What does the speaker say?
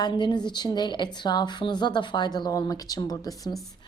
Kendiniz için değil, etrafınıza da faydalı olmak için buradasınız.